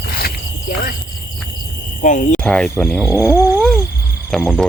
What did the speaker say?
เกี่ยวไหม กล้อง ถ่ายตัวนี้โอ้ยแต่มองโด